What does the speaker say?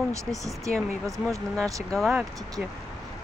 Солнечной системы и, возможно, нашей галактики.